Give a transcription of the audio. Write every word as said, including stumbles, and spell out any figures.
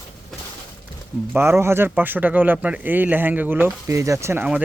বারো হাজার পাঁচশো টাকা হলে আপনার এই লেহেঙ্গাগুলো পেয়ে যাচ্ছেন আমাদের।